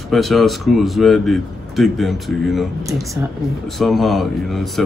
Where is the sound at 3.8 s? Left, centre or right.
Centre.